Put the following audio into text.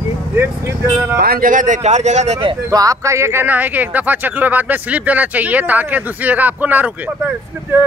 एक स्लिप दे देना। 5 जगह दे, 4 जगह देते। तो आपका ये कहना है कि एक दफा चेक हुए बाद में स्लिप देना चाहिए ताकि दूसरी जगह आपको ना रुके। पता है, स्लिप।